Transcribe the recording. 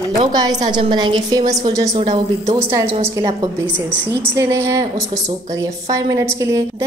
Hello guys, आज हम बनाएंगे फेमस फुलझर सोडा, वो भी दो स्टाइल्स में। उसके लिए आपको बेसिल सीड्स लेने हैं, उसको सोक करिए 5 मिनट्स के लिए।